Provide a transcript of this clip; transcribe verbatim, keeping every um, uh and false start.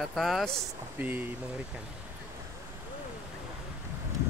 Atas, tapi mengerikan.